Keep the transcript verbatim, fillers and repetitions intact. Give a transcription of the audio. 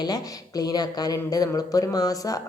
Clean ആക്കാനുണ്ട്. നമ്മളിപ്പോൾ ഒരു മാസം.